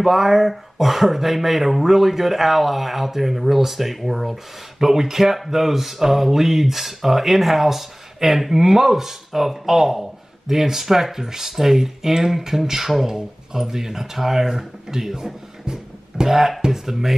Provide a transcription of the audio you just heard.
Buyer or they made a really good ally out there in the real estate world. But we kept those leads in-house, and most of all, the inspector stayed in control of the entire deal. That is the main.